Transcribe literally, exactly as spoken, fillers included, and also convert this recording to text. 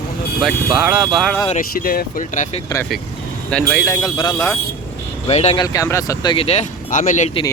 But ಬಹಳ ಬಹಳ rush ಇದೆ, full traffic traffic. ನಾನು ವೈಡ್ ಆ್ಯಂಗಲ್ ಬರಲ್ಲ, wide angle camera ಸತ್ತೋಗಿದೆ, ಆಮೇಲೆ ಹೇಳ್ತೀನಿ.